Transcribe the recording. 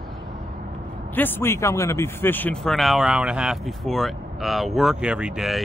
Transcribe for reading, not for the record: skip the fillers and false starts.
This week I'm going to be fishing for an hour, hour and a half before work every day.